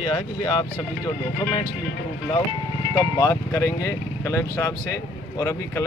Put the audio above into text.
है कि भी आप सभी जो डॉक्यूमेंट्स भी प्रूफ लाओ, तब बात करेंगे कलेक्टर साहब से। और अभी।